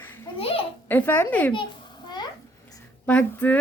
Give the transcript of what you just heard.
Anne. Efendim? Baktı.